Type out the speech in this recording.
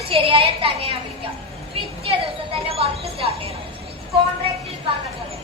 ശരിയായ തന്നെ ഞാൻ വിളിക്കാം. പിറ്റേ ദിവസം തന്നെ വർക്ക് സ്റ്റാർട്ട് ചെയ്യണം. കോൺട്രാക്റ്റിൽ പറഞ്ഞ പോലെ.